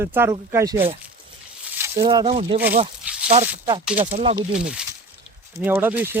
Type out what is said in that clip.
चारू का काय शेळ्या? तर दादा म्हटले, बाबा चार, फक्त हत्ती घासाला लागू देऊ नये. आणि एवढाच विषय.